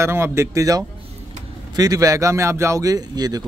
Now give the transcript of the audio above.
रहा हूँ, आप देखते जाओ। फिर वैगा में आप जाओगे, ये देखो।